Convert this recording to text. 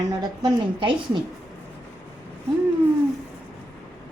नडत पण नाही, काहीच नाही.